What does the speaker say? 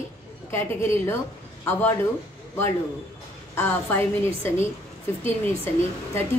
కేటగిరీలో అవార్డు వాళ్ళు 5 మినిట్స్ అని, 15 మినిట్స్ అని, 30.